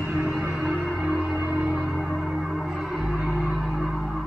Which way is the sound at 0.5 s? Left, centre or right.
Centre.